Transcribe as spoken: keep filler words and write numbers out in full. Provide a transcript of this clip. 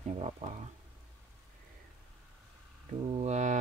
Ini berapa? Dua.